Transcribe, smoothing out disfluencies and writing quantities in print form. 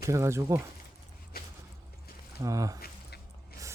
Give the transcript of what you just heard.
이렇게 해가지고.